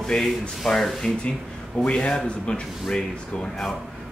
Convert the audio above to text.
Courbet inspired painting. What we have is a bunch of rays going out.